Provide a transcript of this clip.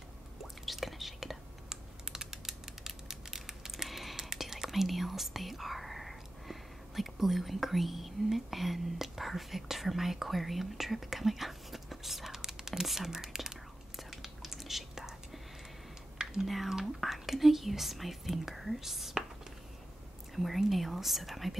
I'm just gonna shake it up. Do you like my nails? They are like blue and green and perfect for my aquarium trip coming up. So, and summer in general. So, I'm gonna shake that. Now I'm gonna use my fingers. I'm wearing nails, so that might be.